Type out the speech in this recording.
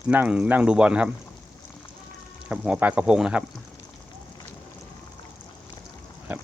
นั่งดูบอลครับ ครับหัวปลากระพงนะครับ ครับ